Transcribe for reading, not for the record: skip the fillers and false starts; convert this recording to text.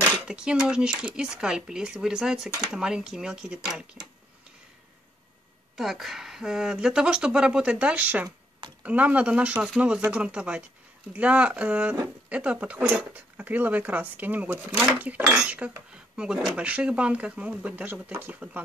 Быть такие ножнички и скальпель, если вырезаются какие-то маленькие мелкие детальки. Так, для того, чтобы работать дальше, нам надо нашу основу загрунтовать. Для этого подходят акриловые краски. Они могут быть в маленьких тюбочках, могут быть в больших банках, могут быть даже вот таких вот банках.